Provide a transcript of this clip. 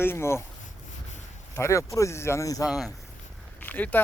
거의 뭐 다리가 부러지지 않은 이상은 일단.